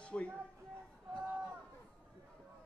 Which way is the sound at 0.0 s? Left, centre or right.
Left.